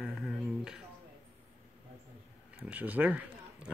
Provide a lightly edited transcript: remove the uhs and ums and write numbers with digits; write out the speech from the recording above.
And finishes there.